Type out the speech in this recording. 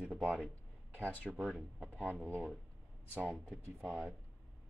The body. Cast your burden upon the Lord. Psalm 55.